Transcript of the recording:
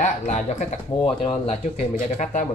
Là do khách đặt mua cho nên là trước khi mình giao cho khách đó mình.